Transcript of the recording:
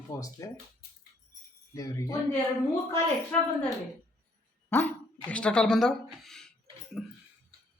ಪೋಸ್ತೆ ದೇವರಿಗೆ. ಒಂದೆರಡು ಮೂರು ಕಾಲು ಎಕ್ಸ್ಟ್ರಾ ಬಂದವೆ. ಹಾಂ, ಎಕ್ಸ್ಟ್ರಾ ಕಾಲ್ ಬಂದವು.